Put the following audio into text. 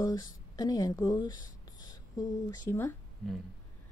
Ghost, ano yan? Ghost Tsushima? Mm.